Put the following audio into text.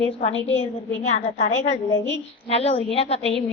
Face பண்ணிட்டே இருந்திருப்பீங்க. அந்த தடைகள் விலகி நல்ல ஒரு இணக்கத்தையும்.